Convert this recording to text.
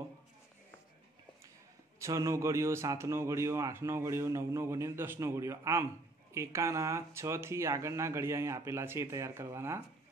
છનો ઘડિયો, સાતનો ઘડિયો, આઠનો ઘડિયો, નવનો ઘડિયો, 10નો ઘડિયો. આમ એકાના 6થી આગળના ઘડિયા અહીં આપેલા છે, એ તૈયાર કરવાના.